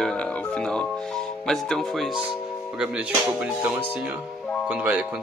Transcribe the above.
O final. Mas então foi isso. O gabinete ficou bonitão assim, ó. Quando